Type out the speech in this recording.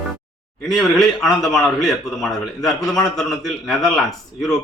இனியவர்களே, ஆனந்தமானவர்களே, அற்புதமானவர்களே, இந்த அற்புதமான தருணத்தில் நெதர்லாண்ட்ஸ் யூரோப்.